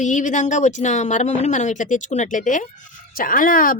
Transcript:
ఈ విధంగా వచ్చిన మర్మంని మనం ఇట్లా తెచ్చుకున్నట్లయితే చాలా.